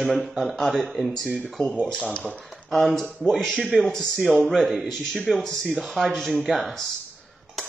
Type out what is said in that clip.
And add it into the cold water sample. And what you should be able to see already is you should be able to see the hydrogen gas.